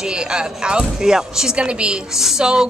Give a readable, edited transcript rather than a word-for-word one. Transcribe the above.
out. Yep. She's going to be so